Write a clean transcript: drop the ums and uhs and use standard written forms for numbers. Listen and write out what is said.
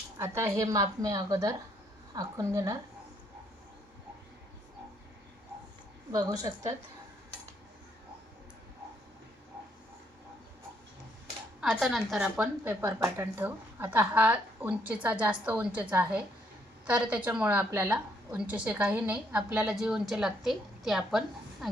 आता हे माप मी अगोदर आखून घेणार, बघू शकतात. आता नंतर आपण पेपर पॅटर्न ठेवू. आता हा उंचीचा जास्त उंचीचा आहे, तर त्याच्यामुळं आपल्याला उंचीशी काही नाही, आपल्याला जी उंची लागते ती आपण.